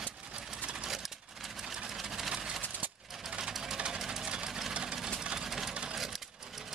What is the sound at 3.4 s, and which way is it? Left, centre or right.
Engine, centre.